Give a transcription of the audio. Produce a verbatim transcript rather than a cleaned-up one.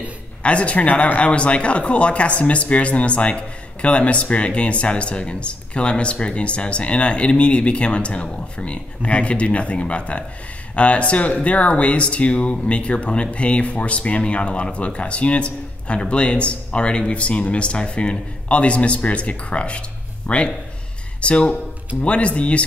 As it turned out, I, I was like, oh, cool, I'll cast some Mist Spirits, and then it's like, kill that Mist Spirit, gain status tokens. Kill that Mist Spirit, gain status. And I, it immediately became untenable for me. Like, I could do nothing about that. Uh, so there are ways to make your opponent pay for spamming out a lot of low-cost units. Hundred Blades, already we've seen the Mist Typhoon. All these Mist Spirits get crushed, right? So what is the use